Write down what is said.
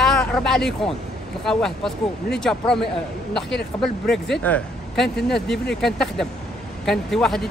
ربعه les comptes تلقى واحد، parce que ملي جا premier، نحكي لك قبل بريكزيت. كانت الناس des كانت تخدم، كانت واحد.